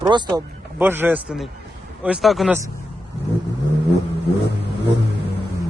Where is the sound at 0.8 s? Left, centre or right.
Centre.